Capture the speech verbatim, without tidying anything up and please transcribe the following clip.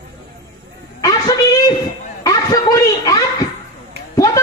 একশো তিরিশ, একশো কুড়ি, এক।